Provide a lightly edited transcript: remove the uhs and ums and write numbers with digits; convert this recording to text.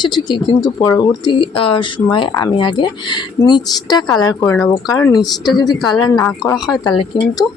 ঠিকই, কিন্তু পরবর্তী সময় আমি আগে নিচটা কালার করে নেবো, কারণ নিচটা যদি কালার না করা হয় তাহলে কিন্তু।